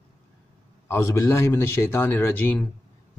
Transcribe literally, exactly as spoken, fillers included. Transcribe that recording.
आउज़ुबिल्लाहि मिनश्शैतानिर्रजीम।